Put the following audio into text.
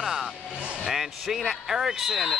And Shayna Erickson.